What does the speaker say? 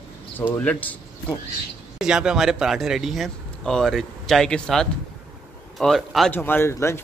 So let's go. यहाँ पे हमारे पराठे रेडी हैं और चाय के साथ। और आज हमारे लंच।